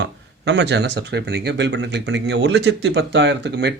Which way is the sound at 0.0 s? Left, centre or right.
Right.